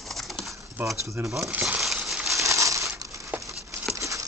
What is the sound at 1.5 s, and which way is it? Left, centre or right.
Speech, right.